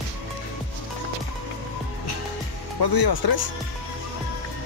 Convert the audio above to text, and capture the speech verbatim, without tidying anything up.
¿Cuánto llevas? ¿Tres?